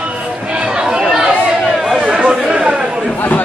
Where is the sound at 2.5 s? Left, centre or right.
Right.